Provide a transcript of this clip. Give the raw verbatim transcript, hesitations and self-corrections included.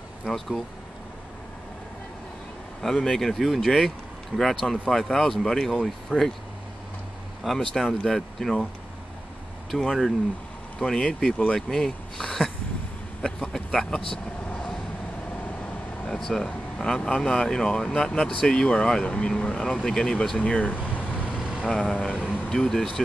That was cool. I've been making a few, and Jay, congrats on the five thousand, buddy. Holy frig. I'm astounded that, you know, two hundred twenty-eight people like me at five thousand. That's uh, I'm, I'm not, you know, not, not to say you are either. I mean, we're, I don't think any of us in here uh, do this just.